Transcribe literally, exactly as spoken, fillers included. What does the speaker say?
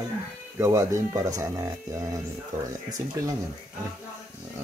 Gawa din para sa anak. Yan, ito. Yan. Simple lang yan.